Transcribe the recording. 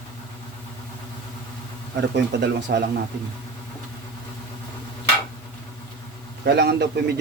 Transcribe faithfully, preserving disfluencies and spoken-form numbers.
Para po yung padalawang salang natin. Kailangan daw po medyo